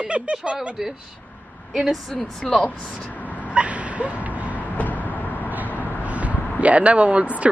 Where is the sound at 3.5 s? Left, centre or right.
Right.